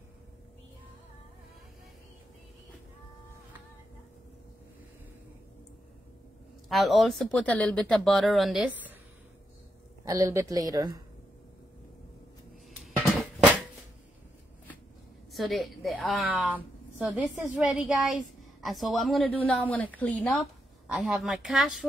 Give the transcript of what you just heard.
I'll also put a little bit of butter on this a little bit later. So this is ready, guys. And so what I'm gonna do now, I'm gonna clean up. I have my cash.